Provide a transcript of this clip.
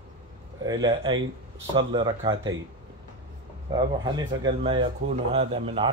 إلى أين؟ صل ركعتين. فأبو حنيفة قال ما يكون هذا من.